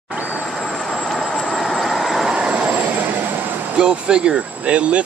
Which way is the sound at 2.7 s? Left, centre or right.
Right.